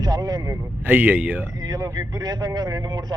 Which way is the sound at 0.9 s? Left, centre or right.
Right.